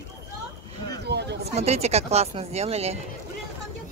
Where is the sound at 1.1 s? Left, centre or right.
Right.